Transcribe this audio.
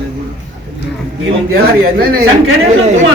देणार यादी. नाही, नाही. संख्या नाही तुम्हाला.